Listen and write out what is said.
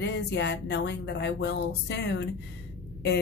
Is yet, knowing that I will soon.